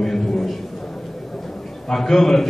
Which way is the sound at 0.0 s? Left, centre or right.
Centre.